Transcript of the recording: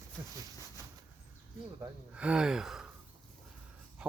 뛰고 다니는. 아휴.